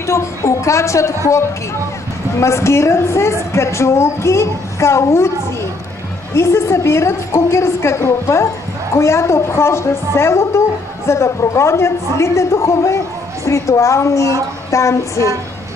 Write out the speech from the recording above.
Окачат хлопки. Маскират се с качулки, кауци и се събират в кукерска група, която обхожда селото, за да прогонят злите духове с ритуални танци.